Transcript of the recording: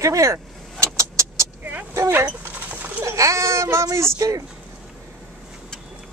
Come here. Come here. Ah, mommy's scared.